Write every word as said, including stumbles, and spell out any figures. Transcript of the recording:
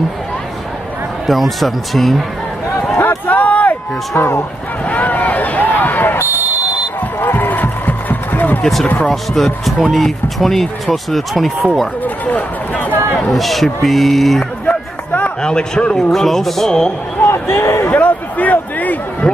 Down seventeen. Outside! Here's Hurdle. He gets it across the twenty, twenty, close to the twenty-four. It should be Alex Hurdle runs close. The ball. Get off the field, D.